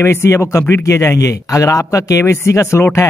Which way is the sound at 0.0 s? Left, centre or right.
Left.